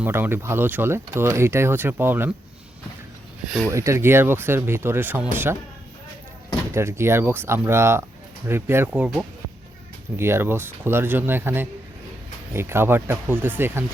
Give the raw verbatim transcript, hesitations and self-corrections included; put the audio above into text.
মোটামুটি ভালো চলে। তো এইটাই হচ্ছে প্রবলেম। তো এটার গিয়ার বক্সের ভিতরের সমস্যা। এটার গিয়ার বক্স আমরা রিপেয়ার করব। গিয়ার বক্স খোলার জন্য এখানে এই কাভারটা খুলতেছি এখান।